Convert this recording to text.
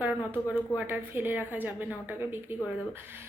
কারণ অত বড় কোয়ার্টার ফেলে রাখা যাবে না, ওটাকে বিক্রি করে দেবো।